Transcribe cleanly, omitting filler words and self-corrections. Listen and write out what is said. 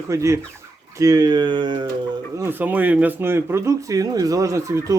Виході, ну, самої м'ясної продукції, ну і в залежності від того,